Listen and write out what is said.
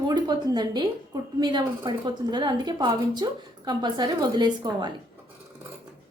ఊడిపోతుందండి, కుట్టు మీద పడిపోతుంది కదా, అందుకే పావించు కంపల్సరీ వదిలేసుకోవాలి.